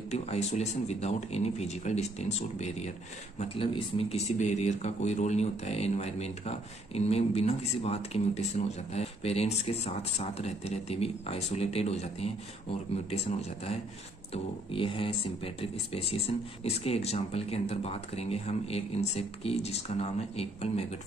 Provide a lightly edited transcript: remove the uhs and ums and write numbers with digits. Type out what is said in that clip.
Isolation without any physical distance और barrier, मतलब इसमें किसी बैरियर का कोई रोल नहीं होता है एनवायरनमेंट का, इनमें बिना किसी बात के म्यूटेशन हो जाता है। पेरेंट्स के साथ साथ रहते रहते भी आइसोलेटेड हो जाते हैं और म्यूटेशन हो जाता है। तो ये है सिम्पैट्रिक स्पेशिएशन। इसके एग्जाम्पल के अंदर बात करेंगे हम एक इंसेक्ट की जिसका नाम है एप्पल मैगट।